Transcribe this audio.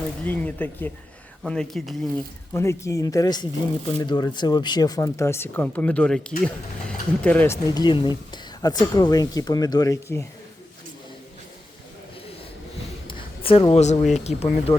Длинні такі, вони які длинні, вони які інтересні длинні помідори. Це взагалі фантастика. Вон помідор який інтересний, длинний. А це кругленький помідор який. Це розовий який помідор.